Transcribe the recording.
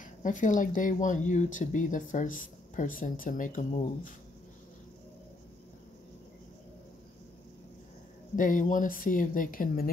I feel like they want you to be the first person to make a move. They want to see if they can manipulate.